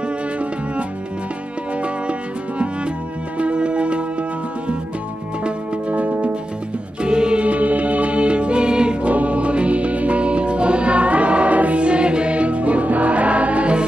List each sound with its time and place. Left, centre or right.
3.3 s music: right
5.4 s music: right
7.0 s music: right
9.1 s music: right